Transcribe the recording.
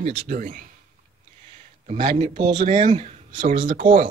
Magnet's doing. The magnet pulls it in, so does the coil.